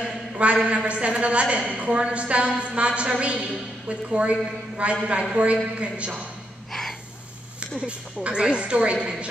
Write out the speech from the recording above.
Rider number 711, Cornerstones Moncherie, with Corey, ridden by Corey Crenshaw. I'm sorry, Story Crenshaw.